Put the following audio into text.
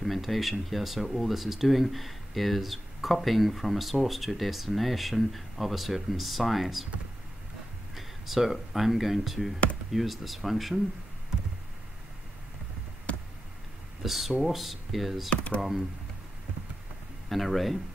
Documentation here. So all this is doing is copying from a source to a destination of a certain size. So I'm going to use this function. The source is from an array.